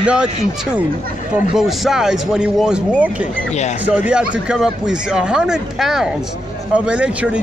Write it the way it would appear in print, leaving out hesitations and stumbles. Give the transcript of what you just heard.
Not in tune from both sides when he was walking. Yeah. So they had to come up with 100 pounds of electronic.